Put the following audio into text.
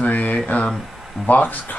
A Vox.